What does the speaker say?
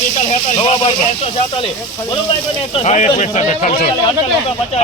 146, 146. બોલો ભાઈ, કોઈને 146. હા, એક મિનિટ સાહેબ, ખાલી. 48, 49, 50.